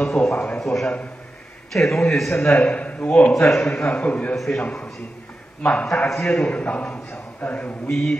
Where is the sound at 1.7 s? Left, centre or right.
Centre.